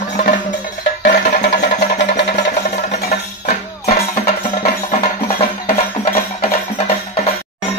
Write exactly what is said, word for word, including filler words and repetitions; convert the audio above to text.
(no speech)